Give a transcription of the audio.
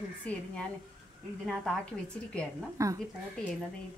Mix ചെയ്ത് ഞാൻ ഇതിനകത്താക്കി വെച്ചിരിക്കുമായിരുന്നു. ഇത് പോട്ട് ചെയ്യുന്നത്.